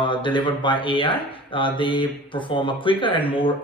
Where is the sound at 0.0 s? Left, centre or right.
Centre.